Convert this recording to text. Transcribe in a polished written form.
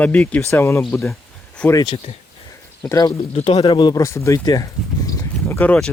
На бік, і все воно буде фуричити. Ну, до того треба було просто дойти. Ну, коротше.